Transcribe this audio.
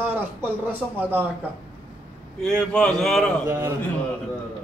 خپل رسم ادا کا۔ اے بازاره.